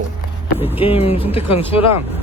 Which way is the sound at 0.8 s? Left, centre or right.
Centre.